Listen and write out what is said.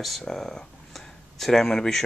Today I'm going to be showing